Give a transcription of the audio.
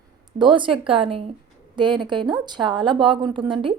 దోశకు కానీ దేనికైనా చాలా బాగుంటుందండి.